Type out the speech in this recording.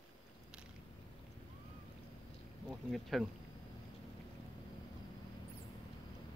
អូ ងឹតឈឹង។